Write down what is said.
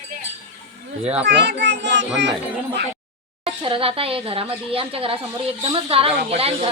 हे आपलं म्हणणं आहे. मच्छर जात आहे घरामध्ये. आमच्या घरासमोर एकदमच गारा होऊन गेला आणि.